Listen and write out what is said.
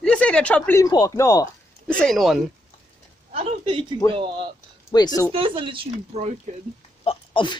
This ain't a trampoline park, no. This ain't one. I don't think you can go up. Wait, so the stairs are literally broken.